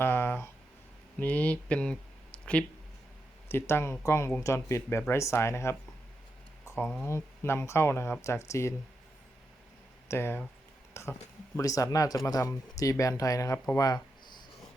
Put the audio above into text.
นี้เป็นคลิป ติดตั้งกล้องวงจรปิดแบบไร้สายนะครับ ของนำเข้านะครับจากจีน แต่ บริษัทน่าจะมาทำตีแบรนด์ไทยนะครับ เพราะว่า